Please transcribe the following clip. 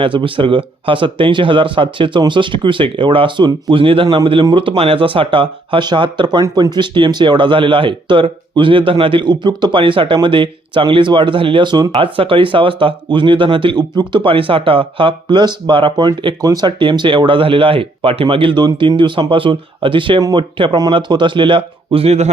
पाण्याचा विसर्ग हा 87,764 क्युसेक एवढा असून उजनी धरणामधील मृत पाण्याचा साठा हा 76.25 TMC एवढा झालेला आहे. तर उजनी धरणातील उपयुक्त पाणी साठ्यामध्ये चांगलीच वाढ झालेली असून आज सकाळी 6 वाजता उजनी धरणातील उपयुक्त पाणी साठा हा +12.59 TMC एवढा झालेला आहे. पाठीमागील 2-3 दिवसांपासून अतिशय मोठ्या प्रमाणात होत असलेल्या उजनी धरणात.